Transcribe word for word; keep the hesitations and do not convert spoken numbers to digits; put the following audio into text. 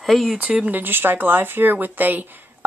Hey YouTube, Ninja Strike Live here with a